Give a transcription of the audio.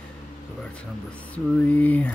Go back to number 3.